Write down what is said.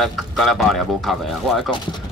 干焦肉尔无壳的啊！我来讲。